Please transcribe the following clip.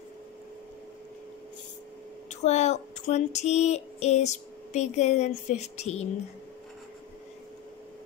20 is bigger than 15.